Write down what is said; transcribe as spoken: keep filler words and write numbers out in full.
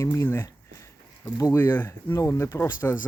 Міни були, ну, не просто.